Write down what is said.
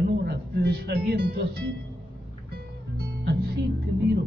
Horas de desaliento así, así te miro.